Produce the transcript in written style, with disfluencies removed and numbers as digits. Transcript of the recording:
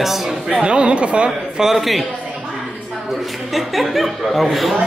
Não, nunca falaram? Falaram quem?